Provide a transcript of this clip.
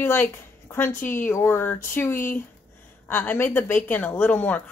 You like crunchy or chewy. I made the bacon a little more